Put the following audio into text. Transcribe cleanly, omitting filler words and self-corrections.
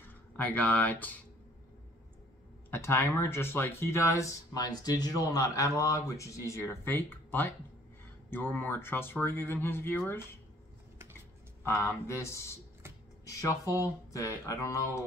I got a timer just like he does. Mine's digital, not analog, which is easier to fake, but you're more trustworthy than his viewers. This shuffle that I don't know.